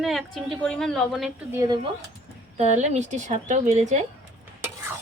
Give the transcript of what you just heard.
এক চিমটি পরিমাণ লবণ একটু দিয়ে দেবো, তাহলে মিষ্টির স্বাদটাও বেড়ে যায়।